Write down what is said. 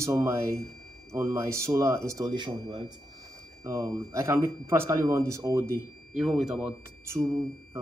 On my solar installation, right? I can practically run this all day, even with about two.